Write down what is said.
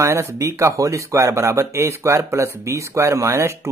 Minus B का whole square बराबर a square plus b square minus 2।